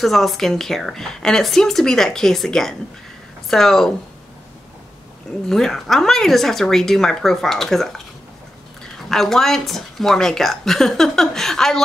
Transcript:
Was all skincare, and it seems to be that case again. So I might just have to redo my profile because I want more makeup. I